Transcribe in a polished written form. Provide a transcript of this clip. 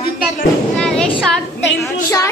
Short.